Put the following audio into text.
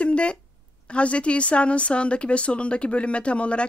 Resimde Hz. İsa'nın sağındaki ve solundaki bölünme tam olarak